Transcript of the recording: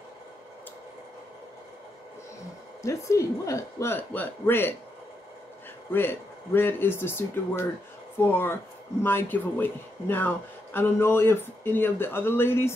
Let's see, what? Red. Red. Red is the secret word for my giveaway. Now, I don't know if any of the other ladies